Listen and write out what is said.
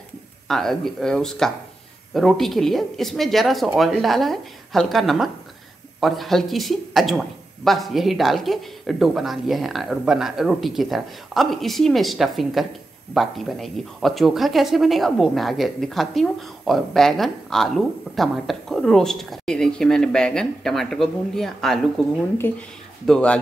उसका रोटी के लिए। इसमें ज़रा सा ऑयल डाला है, हल्का नमक और हल्की सी अजवाइन, बस यही डाल के डो बना लिया है और बना रोटी की तरह। अब इसी में स्टफिंग करके बाटी बनेगी। और चोखा कैसे बनेगा वो मैं आगे दिखाती हूँ। और बैगन, आलू, टमाटर को रोस्ट कर, ये देखिए मैंने बैगन टमाटर को भून लिया, आलू को भून के 2 आलू।